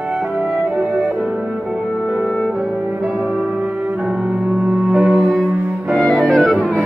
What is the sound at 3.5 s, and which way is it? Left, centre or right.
Cello, centre.